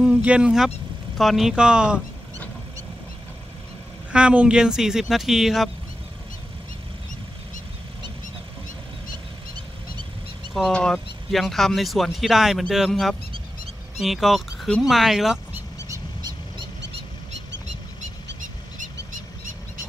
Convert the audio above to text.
เย็นครับ ตอนนี้ก็ 5 โมงเย็น 40 นาทีครับ ก็ยังทำในส่วนที่ได้เหมือนเดิมครับ นี่ก็คึ้มมาอีกแล้ว